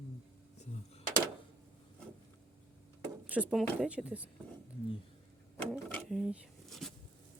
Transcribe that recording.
Так. Щось помогти чи ти? Ні. Окей.